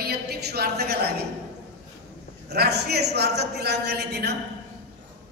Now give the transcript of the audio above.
वैयक्तिक स्वार्थका लागि राष्ट्रिय स्वार्थ तिलाञ्जली दिन।